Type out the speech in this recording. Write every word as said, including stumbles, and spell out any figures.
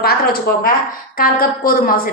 பாத்திரம் வச்சுக்கோங்க. கால் கப் கோதுமை மாவு.